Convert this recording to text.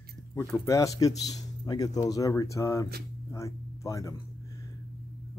Wicker baskets, I get those every time I find them.